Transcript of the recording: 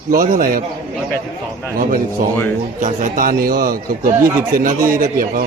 ร้อยเท่าไหร่ครับ 182ได้ 182จากสายตานี่ก็เกือบเกือบ20 เซนนะที่ได้เปรียบเขา